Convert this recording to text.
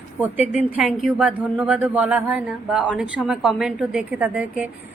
প্রত্যেক দিন thank you বা ধন্যবাদও বলা হয় না, বা অনেক সময় কমেন্টও দেখে তাদেরকে।